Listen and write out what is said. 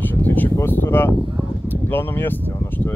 Što se tiče kostura, uglavnom jeste ono što je.